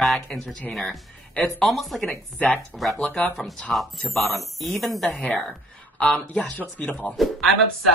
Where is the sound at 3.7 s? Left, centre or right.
Centre.